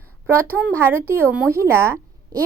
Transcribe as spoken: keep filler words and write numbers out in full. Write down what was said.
প্রথম ভারতীয় মহিলা।